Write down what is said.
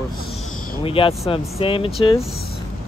And we got some sandwiches.